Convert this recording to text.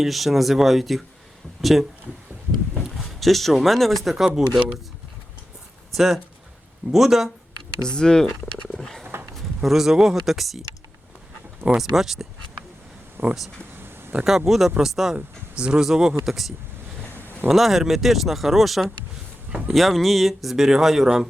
Ще називають їх. Чи що? У мене ось така буда. Ось. Це буда з грузового таксі. Ось, бачите? Ось. Така буда проста з грузового таксі. Вона герметична, хороша. Я в ній зберігаю рамки.